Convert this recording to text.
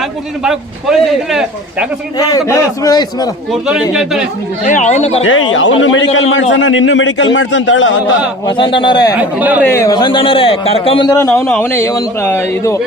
ಕೊಡ್ತೀನಿ ಬರ ಪೊಲೀಸ್ ಇದ್ರೆ ಯಾಕೆ ಕೊಡ್ತಾರೆ ಅಂತ ಹೇಳ್ತಾರೆ. ಏಯ್, ಅವನು ಮೆಡಿಕಲ್ ಮಾಡ್ಸಣ, ನಿನ್ನೂ ಮೆಡಿಕಲ್ ಮಾಡ್ಸಂತ ಹೇಳ. ವಸಂತಣ್ಣವ್ರೆ, ಇಲ್ಲರಿ ವಸಂತಣ್ಣವ್ರೆ, ಕರ್ಕೊಂಬಂದಿರೋ ನಾವು ಅವನೇ A1 ಇದು.